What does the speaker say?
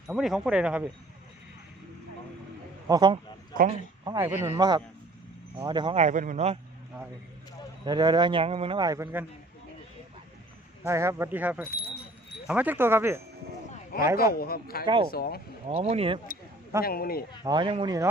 เอามื้อนี้ของผู้ใดนะครับพี่ อ๋อ ของอ้ายเพิ่นหุ่นบ่ครับ อ๋อ เดี๋ยวของอ้ายเพิ่นหุ่นเนาะ เดี๋ยวย่างมึงนำอ้ายเพิ่นกัน ได้ครับ สวัสดีครับ เอามาจักตัวครับพี่ ขายบ่ เก้าครับ ขายไปสอง อ๋อ หมู่นี้ ยังหมู่นี้ อ๋อ ยังหมู่นี้เนาะ